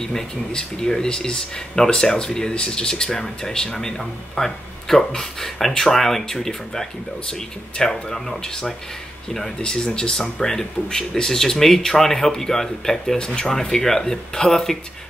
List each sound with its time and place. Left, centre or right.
0.0 s speech: centre